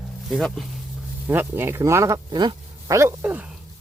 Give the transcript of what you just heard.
นี่ครับ นี่ครับแงะขึ้นมาแล้วครับเห็นไหมไปแล้ว